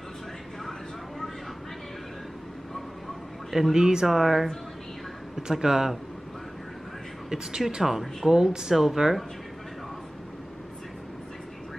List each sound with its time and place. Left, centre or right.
3.7 s speech: right
4.1 s speech: centre
5.5 s speech: centre
7.3 s speech: right
7.8 s speech: centre
8.3 s speech: centre